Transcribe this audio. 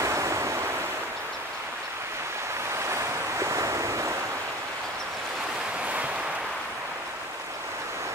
(no speech)